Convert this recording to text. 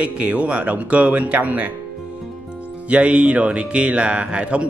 Cái kiểu mà động cơ bên trong nè, dây rồi này kia là hệ thống.